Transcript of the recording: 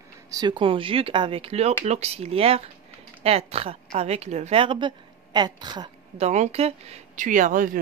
Se conjugue avec l'auxiliaire être, avec le verbe être. Donc, tu es revenu.